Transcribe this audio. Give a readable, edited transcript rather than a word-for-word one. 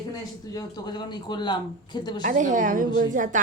এখানে এসে তুই যখন তোকে যখন ই করলাম খেতে বসে। আরে হ্যাঁ, আমি বলছি।